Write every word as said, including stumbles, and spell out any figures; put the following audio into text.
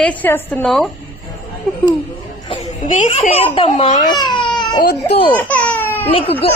Waste చేస్తున్నావు? Waste చేయొద్దమ్మా, వద్దు నీకు.